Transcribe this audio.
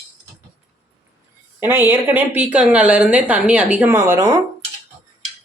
ஏன்னா ஏற்கனவே பீக்கங்காயிலேருந்தே தண்ணி அதிகமாக வரும்.